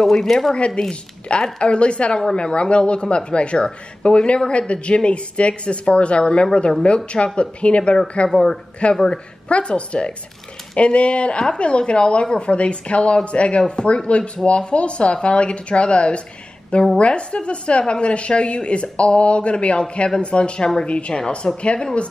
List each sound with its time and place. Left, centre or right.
0.0 s a woman's voice: centre
6.4 s a woman's voice: centre
8.3 s speech: centre
9.5 s a woman's voice: left